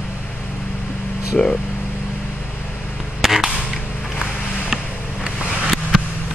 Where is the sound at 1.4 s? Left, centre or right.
Centre.